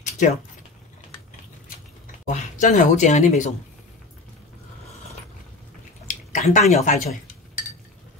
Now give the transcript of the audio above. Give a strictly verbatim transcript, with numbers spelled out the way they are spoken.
醬，哇！真係好正啊！呢味餸，簡單又快脆。